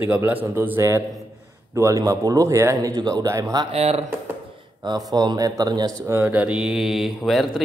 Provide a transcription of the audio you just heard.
13 untuk Z250 ya. Ini juga udah MHR, voltmeternya dari WR3.